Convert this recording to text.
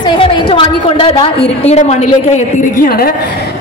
സ്നേഹം ഏറ്റുവാങ്ങിക്കൊണ്ട് ദാ ഇരിട്ടിയുടെ മണ്ണിലേക്ക് എത്തിയിരിക്കുകയാണ്.